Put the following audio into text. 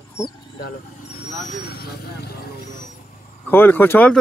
डालो। खोल खोल, छोड़।